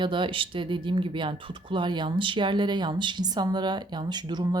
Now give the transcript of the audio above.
Ya da işte dediğim gibi yani tutkular yanlış yerlere, yanlış insanlara, yanlış durumlara.